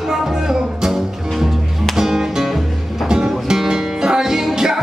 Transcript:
My blue. I ain't got.